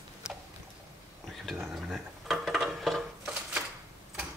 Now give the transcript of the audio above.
We can do that in a minute.